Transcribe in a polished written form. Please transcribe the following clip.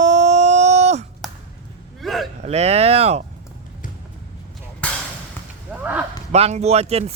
แล้ว บางบัวเจน